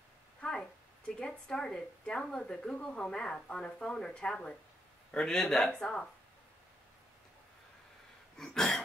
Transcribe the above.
Hi. To get started, download the Google Home app on a phone or tablet. Already did that. Mic's off.